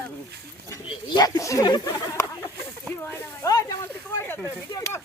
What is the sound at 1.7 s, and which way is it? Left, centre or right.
Speech, left.